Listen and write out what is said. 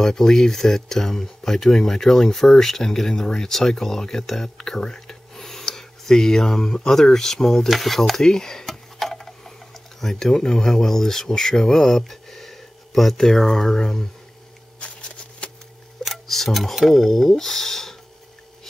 I believe that by doing my drilling first and getting the right cycle, I'll get that correct. The other small difficulty, I don't know how well this will show up, but there are some holes.